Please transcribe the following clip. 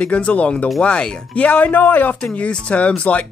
Along the way. Yeah, I know I often use terms like